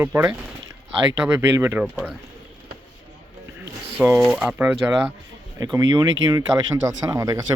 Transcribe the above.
উপরে, আরেকটা হবে ভেলভেটের উপরে। সো আপনারা যারা এরকম unique unique collection চাচ্ছেন, আমাদের কাছে।